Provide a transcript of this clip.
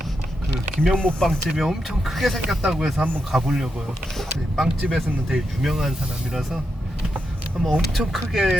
그 김영모 빵집이 엄청 크게 생겼다고 해서 한번 가보려고요. 빵집에서는 되게 유명한 사람이라서 한번 엄청 크게.